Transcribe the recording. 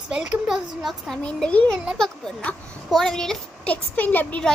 Welcome to vlogs. நம்ம இந்த video என்ன பார்க்க போறோம்னா, போன வீடியோவில் டெக்ஸ்ட் பெயிண்டில் எப்படி.